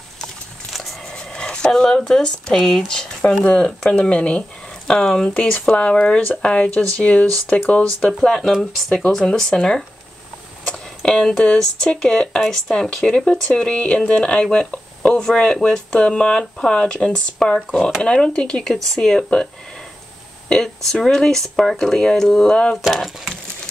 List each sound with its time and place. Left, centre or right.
0.7 s music: centre
1.1 s speech: centre
3.4 s speech: centre
8.2 s speech: centre
20.4 s speech: centre
22.8 s speech: centre